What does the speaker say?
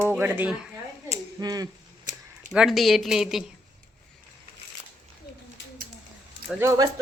બહુ ગળદી. ગળદી એટલી હતી. તો જો વસ્તુ.